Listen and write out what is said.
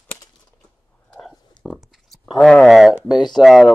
Alright, base auto.